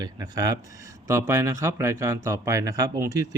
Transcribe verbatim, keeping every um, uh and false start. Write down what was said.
นะครับ ต่อไปนะครับรายการต่อไปนะครับองค์ที่